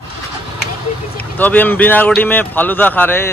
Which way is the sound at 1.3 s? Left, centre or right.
Centre.